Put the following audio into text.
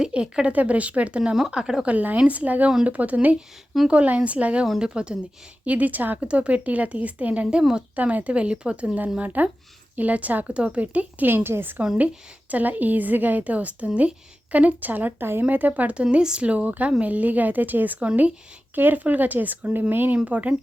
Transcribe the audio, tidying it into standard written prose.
ఎక్కడైతే బ్రష్ పెడుతున్నామో అక్కడ ఒక లైన్స్ లాగా ఉండిపోతుంది, ఇంకో లైన్స్ లాగా ఉండిపోతుంది. ఇది చాకుతో పెట్టి ఇలా తీస్తే ఏంటంటే మొత్తం అయితే వెళ్ళిపోతుంది అనమాట. ఇలా చాకుతో పెట్టి క్లీన్ చేసుకోండి, చాలా ఈజీగా అయితే వస్తుంది. కానీ చాలా టైం అయితే పడుతుంది. స్లోగా మెల్లిగా అయితే చేసుకోండి, కేర్ఫుల్గా చేసుకోండి, మెయిన్ ఇంపార్టెంట్.